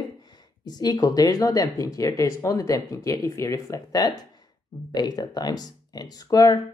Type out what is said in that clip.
Is equal, there is no damping here, there is only damping here if we reflect that, beta times n square.